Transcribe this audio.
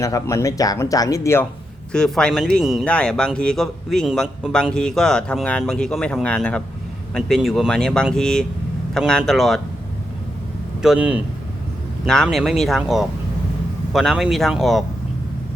นะครับ มันไม่จากมันจากนิดเดียว คือไฟมันวิ่งได้อะบางทีก็วิ่งบางทีก็ทำงานบางทีก็ไม่ทำงานนะครับ มันเป็นอยู่ประมาณนี้บางทีทำงานตลอด จน น้ำเนี่ยไม่มีทางออก พอน้ำไม่มีทางออก